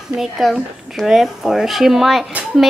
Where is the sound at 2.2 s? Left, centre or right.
Right.